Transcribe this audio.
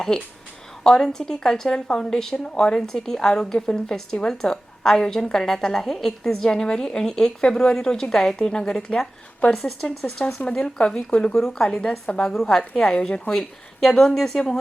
आहे. Orange city cultural foundation orange city आरोग्य film फेस्टिवलचं आयोजन करण्यात आलं आहे. 31 जानेवारी आणि 1 फेब्रुवारी रोजी गायत्री नगर इथल्या पर्सिस्टंट सिस्टम्समधील कवी कुलगुरू कालिदास सभागृहात हे आयोजन होईल. या 2 दिवसीय.